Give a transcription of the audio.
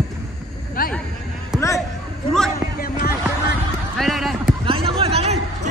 Đây. Xuống đây. Xuống luôn. Đây đây đây. Đây ra ngoài, vào đi.